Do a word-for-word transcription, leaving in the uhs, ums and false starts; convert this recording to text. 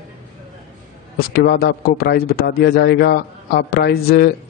उसके बाद आपको प्राइस बता दिया जाएगा। आप प्राइस।